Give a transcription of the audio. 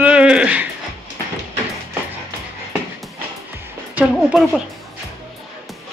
चलो ऊपर ऊपर।